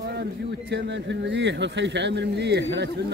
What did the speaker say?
مزيود الثمن في المليح والخيش عامل مليح. راه.